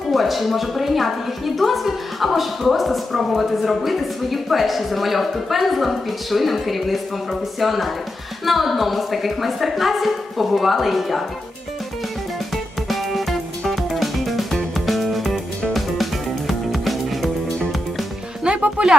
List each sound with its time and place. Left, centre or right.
0.1 s a woman's voice: centre
12.9 s music: centre
16.5 s music: centre
18.5 s music: right